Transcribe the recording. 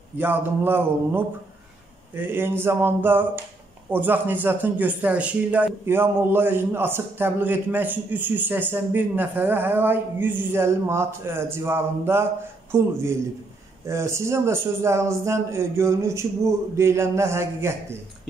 Yardımlar olunub. Eyni zamanda Ocaq Nicatın göstərişi ilə İran Molla rejimini açıq təbliğ etmək üçün 381 nəfərə hər ay 100-150 manat civarında pul verilib. Sizin də sözlərinizdən görünür ki, bu deyilənlər həqiqətdir.